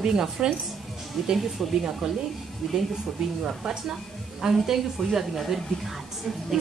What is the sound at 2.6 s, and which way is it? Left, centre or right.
A woman's voice, right.